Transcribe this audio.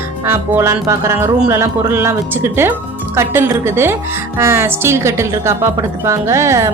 போகலான்னு பார்க்குறாங்க. ரூம்லலாம் பொருளெல்லாம் வச்சுக்கிட்டு கட்டில் இருக்குது, ஸ்டீல் கட்டில் இருக்குது, அப்பா படுத்துப்பாங்க.